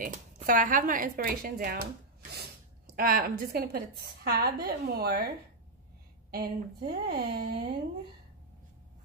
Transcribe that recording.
So I have my inspiration down. I'm just gonna put a tad bit more, and then.